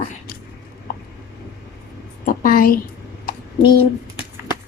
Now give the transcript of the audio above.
ต่อไป มีน